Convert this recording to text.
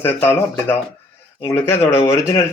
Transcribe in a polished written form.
சேர்த்தாலும் அப்படிதான் உங்களுக்கு அதோட ஒரிஜினல்.